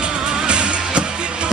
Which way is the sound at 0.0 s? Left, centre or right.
Right.